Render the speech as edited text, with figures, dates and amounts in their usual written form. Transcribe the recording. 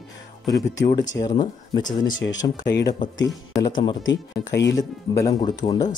ഒരു ഭിത്തിയോട് ചേർന്ന് വെച്ചതിന് ശേഷം കൈയുടെ പത്തി നിലത്തമർത്തി കയ്യിൽ ബലം കൊടുത്തുകൊണ്ട്.